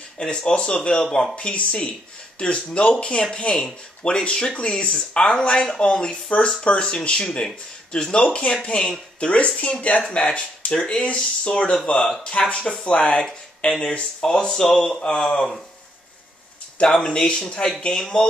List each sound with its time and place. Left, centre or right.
0.2 s speech: centre
16.7 s speech: left